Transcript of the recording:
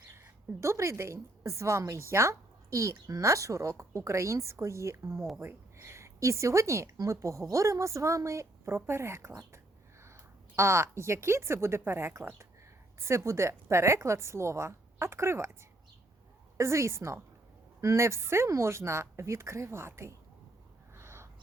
Добрий день! З вами я і наш урок української мови. І сьогодні ми поговоримо з вами про переклад. А який це буде переклад? Це буде переклад слова «открывать». Звісно, не все можна відкривати.